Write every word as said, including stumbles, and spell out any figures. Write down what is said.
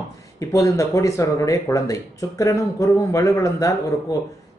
இப்போது இந்த கோடீஸ்வரருடைய குழந்தை. சுக்கிரனும் குருவும் வலுவிழந்தால் ஒரு கோ